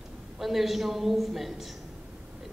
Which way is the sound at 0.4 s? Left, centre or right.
Centre.